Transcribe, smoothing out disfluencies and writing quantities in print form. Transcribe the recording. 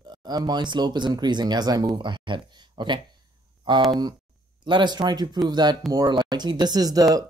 my slope is increasing as I move ahead. Okay, let us try to prove that more likely. This is the